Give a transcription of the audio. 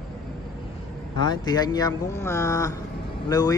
Đấy, thì anh em cũng lưu ý.